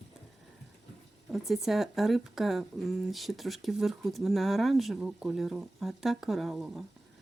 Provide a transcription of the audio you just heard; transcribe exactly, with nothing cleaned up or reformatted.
Оце ця рибка ще трошки вверху, вона оранжевого кольору, а та коралова.